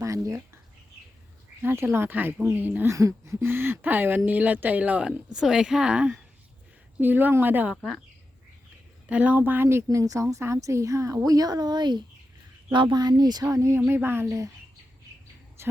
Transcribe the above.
บานเยอะ น่าจะรอถ่ายพรุ่งนี้นะ ถ่ายวันนี้ละใจร้อน สวยค่ะ มีร่วงมาดอกละ แต่รอบานอีกหนึ่งสองสามสี่ห้าโอ้เยอะเลย รอบานนี่ช่อนี้ยังไม่บานเลย